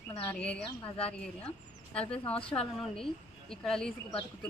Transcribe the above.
మన area Bazar area 40 సంవత్సరాల నుండి ఇక్కడ లీజుకు బతుకుతున్నాం.